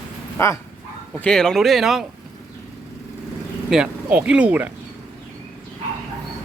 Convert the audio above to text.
อ่ะโอเค ลองดูดิน้อง เนี่ย ออกกี่รูน่ะ